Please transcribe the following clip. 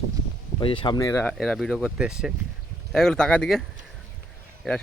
ওই যে সামনে এরা এরা ভিডিও করতে এসছে। এগুলো টাকা দিকে। এরা।